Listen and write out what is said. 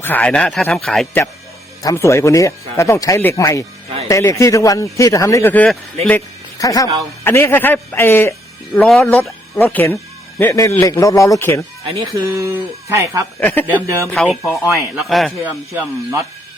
ขายนะ ถ้าทำขายจะ ทำสวยกว่านี้ ใช่ เราต้องใช้เหล็กใหม่ ใช่ แต่เหล็กที่ทุกวันที่จะทำนี่ก็คือเหล็กข้างๆอันนี้คล้ายๆไอ้ล้อรถเข็นนี่เหล็กรถล้อรถเข็น อันนี้คือใช่ครับ เดิมๆเป็นเหล็กพออ้อย แล้วก็ เออ เชื่อมน็อต